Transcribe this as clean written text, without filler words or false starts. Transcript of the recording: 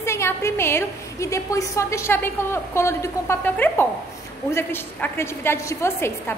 Desenhar primeiro e depois só deixar bem colorido com papel crepom. Use a criatividade de vocês, tá?